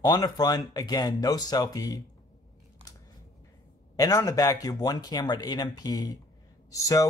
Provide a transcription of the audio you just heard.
On the front, again, no selfie. And on the back, you have one camera at 8MP. So